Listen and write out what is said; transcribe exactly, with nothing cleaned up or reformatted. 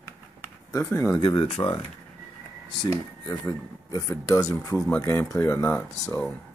Definitely gonna give it a try. See if it if it does improve my gameplay or not. So.